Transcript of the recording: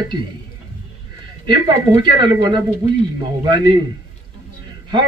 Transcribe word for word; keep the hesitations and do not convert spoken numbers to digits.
Teng. Empa bohokela le bona bo boima hobaneng. Ha.